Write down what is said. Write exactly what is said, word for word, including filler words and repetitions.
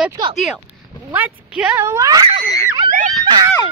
Let's go. Deal. Let's go. Ah!